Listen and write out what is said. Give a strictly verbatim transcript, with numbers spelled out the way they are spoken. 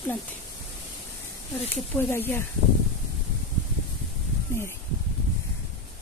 Plante, para que pueda ya. Miren.